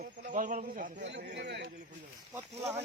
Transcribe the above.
10-12 piece আছে।